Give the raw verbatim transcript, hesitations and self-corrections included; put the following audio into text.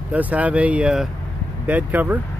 Does have a uh, bed cover.